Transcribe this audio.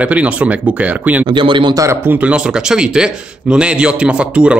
Per il nostro MacBook Air. Quindi andiamo a rimontare appunto il nostro cacciavite. Non è di ottima fattura,